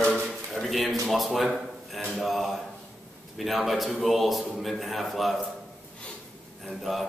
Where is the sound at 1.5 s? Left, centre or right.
Centre.